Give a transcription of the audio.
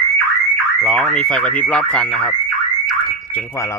ร้องมีไฟกระพริบรอบคันนะครับ จนกว่าเรา